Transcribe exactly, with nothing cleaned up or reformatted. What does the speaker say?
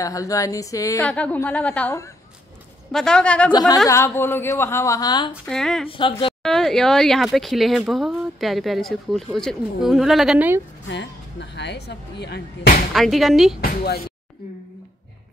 हल्द्वानी से। काका घुमाला बताओ, बताओ काका घुमाला। जहाँ जहाँ बोलोगे वहाँ वहाँ सब जगह। और यहाँ पे खिले हैं बहुत प्यारे प्यारे से फूल। उन्होंने लगना है हैं नहाए सब ये आंटी आंटी करनी।